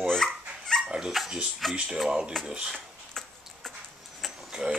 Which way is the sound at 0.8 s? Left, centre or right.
Centre.